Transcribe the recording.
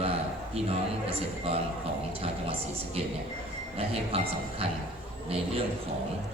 ว่าพี่น้องเกษตรกรของชาวจังหวัดศรีสะเกษเนี่ยได้ให้ความสำคัญในเรื่องของ